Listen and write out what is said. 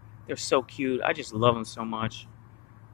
They're so cute. I just love them so much.